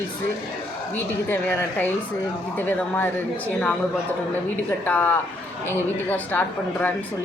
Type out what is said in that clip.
வீட்டுக்கு தேவையான டைல்ஸு விதவிதமாக இருந்துச்சு. நாங்களும் பார்த்துட்டு இருந்தோம். வீடு கட்டா எங்கள் வீட்டுக்கார் ஸ்டார்ட் பண்ணுறான்னு சொல்லி.